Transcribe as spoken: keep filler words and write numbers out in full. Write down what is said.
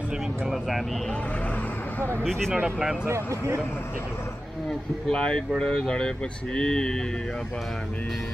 Swimming खेल्न जाने दुई तिनवटा प्लान छ, हेरौँ न के के हुन्छ। फ्लाइटबाट झरेपछि अब हामी।